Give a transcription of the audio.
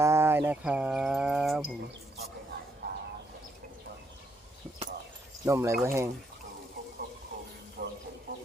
ได้นะครับผม นมไหลบ่แห้ง